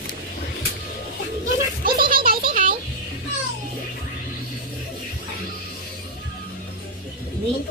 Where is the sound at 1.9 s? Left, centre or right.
Right.